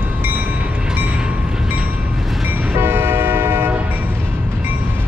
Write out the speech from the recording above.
(no speech)